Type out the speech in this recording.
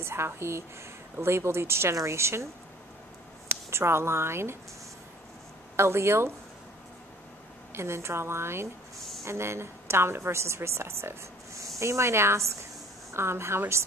Is how he labeled each generation. Draw a line, allele, and then draw a line, and then dominant versus recessive. Now you might ask how much